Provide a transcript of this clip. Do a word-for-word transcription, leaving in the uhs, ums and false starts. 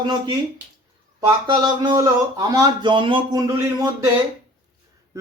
লগ্ন কি? পাক্কা লগ্ন হলো আমার জন্মকুণ্ডলীর মধ্যে।